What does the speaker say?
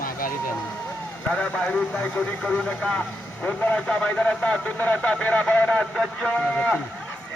दादा, बाहेरून काय कोणी करू नका. सुंदराच्या मैदानाचा सुंदराचा फेरा पळवणार सज्ज.